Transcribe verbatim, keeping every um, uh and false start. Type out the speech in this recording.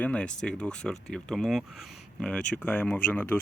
З цих двох сортів. Тому е, чекаємо вже на.